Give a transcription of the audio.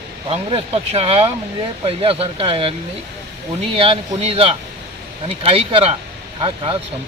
काँग्रेस पक्ष हा म्हणजे पहिल्यासारखा आहे नाही. कोणी या आणि कोणी जा आणि काही करा, हा काळ संप.